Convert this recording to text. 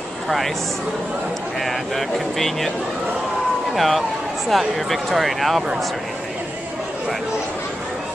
Price and convenient. You know, it's not your Victoria and Albert's or anything, but.